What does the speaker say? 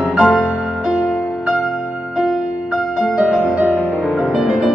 (no speech)